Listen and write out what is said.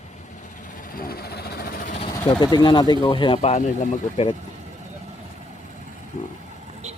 Yan. So titingnan natin kung sila paano sila mag-operate.